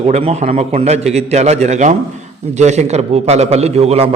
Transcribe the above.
Gudem, Hanumakonda, Jagtial, Jangaon, Jayashankar Bhupalpally, Jogulamba.